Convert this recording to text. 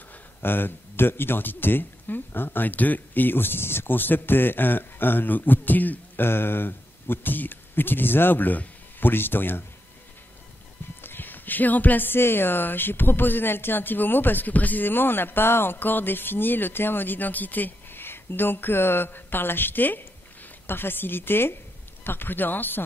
de identité, hein, 1 et 2, et aussi si ce concept est un outil utilisable pour les historiens. J'ai remplacé, j'ai proposé une alternative au mot parce que précisément on n'a pas encore défini le terme d'identité. Donc par lâcheté, par facilité, par prudence.